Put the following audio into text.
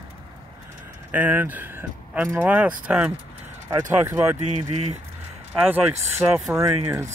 And on the last time I talked about D&D, I was like suffering and